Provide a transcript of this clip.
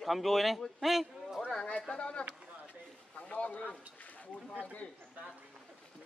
ខំជួយនេះនេះ អូនថ្ងៃទឹកអូនណាខាងបងយើងមួយថយគេ។